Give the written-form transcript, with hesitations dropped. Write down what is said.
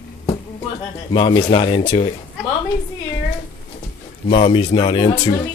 What? Mommy's not into it. Mommy's here. Mommy's not into.